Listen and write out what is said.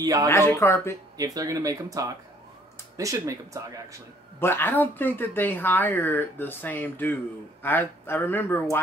Magic carpet. If they're gonna make him talk. They should make him talk, actually. But I don't think that they hired the same dude. I remember watching.